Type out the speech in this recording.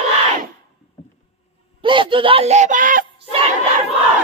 Please do not leave us!